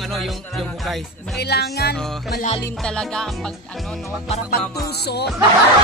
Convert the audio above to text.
Ano yung hukay. Kailangan malalim talaga ang pag ano no, para pagtusok.